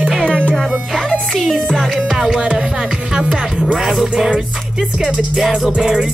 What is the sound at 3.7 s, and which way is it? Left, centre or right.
Music, centre.